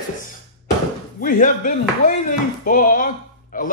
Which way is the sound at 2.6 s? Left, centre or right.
Left.